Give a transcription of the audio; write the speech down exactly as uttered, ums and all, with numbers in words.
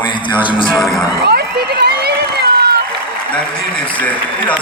İhtiyacımız var galiba. Ay seni ben yerim ya. Ben bir nebze biraz.